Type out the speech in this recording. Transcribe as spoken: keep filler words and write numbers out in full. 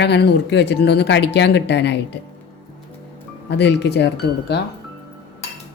അങ്ങനെ നുറുക്കി വെച്ചിട്ടുണ്ട്, ഒന്ന് കടിക്കാൻ കിട്ടാനായിട്ട്. അത് ഇതിലേക്ക് ചേർത്ത് കൊടുക്കുക.